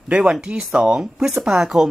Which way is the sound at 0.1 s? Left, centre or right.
Right.